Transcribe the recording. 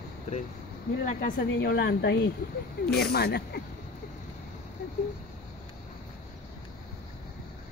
Tres. Mira la casa de Yolanda ahí, mi hermana.